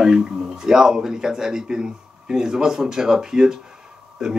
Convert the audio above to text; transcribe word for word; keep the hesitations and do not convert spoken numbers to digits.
Hinten los. Ja, aber wenn ich ganz ehrlich bin, bin ich sowas von therapiert.